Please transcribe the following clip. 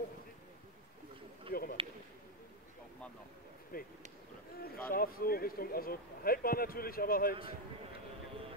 Wie auch immer. Auf Mann noch. Nee. Scharf so Richtung, also haltbar natürlich, aber halt.